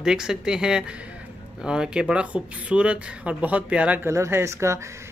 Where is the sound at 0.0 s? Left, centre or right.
Centre.